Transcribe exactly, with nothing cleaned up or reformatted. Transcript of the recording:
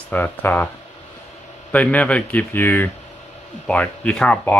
That uh, they never give you, like, you can't buy.